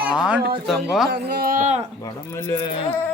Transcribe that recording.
ஆண்டுச்சு தங்கம். படமில்ல.